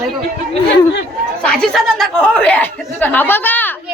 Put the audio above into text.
साजी साधन दाखव हो. हा बघा.